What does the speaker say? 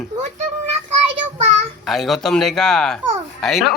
Gutom na kayo ba? Ay, gutom na ka. Oh. Ay,